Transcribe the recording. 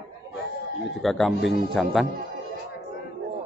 Ini juga kambing jantan.